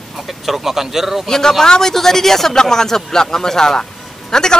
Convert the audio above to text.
Makan jeruk makan jeruk. Ya nggak apa-apa, itu tadi dia seblak makan seblak, nggak masalah. Nanti kalau